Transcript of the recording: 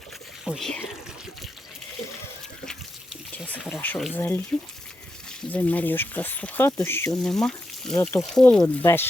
Ой. Сейчас хорошо залью. Земелюшка суха, дощу нема, зато холод бешеный.